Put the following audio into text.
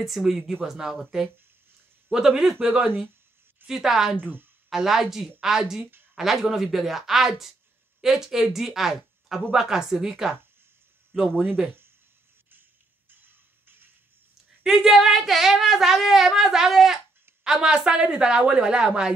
Anything wey you give us na ọ̀tẹ̀. Wọ́n tó believe pé rọ́ ni, Twitter handle Alhaji Hadi, Alhaji kan náà fi bẹ̀rẹ̀, Had, Hadi Abubakar Sirika, lọ wò níbẹ̀. DJ Michael, ẹ má sáré, ẹ má sáré, a máa sáré ní ìtara wọlé wà láyà máa.